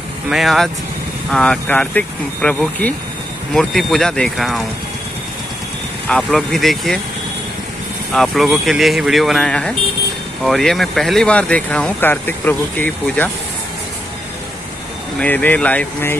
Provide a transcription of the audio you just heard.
मैं आज कार्तिक प्रभु की मूर्ति पूजा देख रहा हूँ। आप लोग भी देखिए, आप लोगों के लिए ही वीडियो बनाया है। और ये मैं पहली बार देख रहा हूँ कार्तिक प्रभु की पूजा। मेरे लाइफ में।